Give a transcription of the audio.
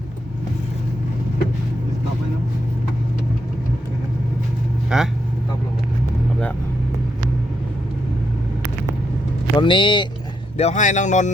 ตอบไหมเนาะ ฮะ ตอบลง ครับแล้ว ตอนนี้เดี๋ยวให้น้องนนท์